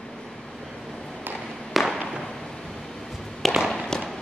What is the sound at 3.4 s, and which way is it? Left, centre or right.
Fireworks, centre.